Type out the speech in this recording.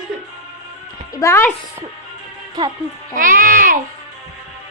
Baş. Tatlı. Hey.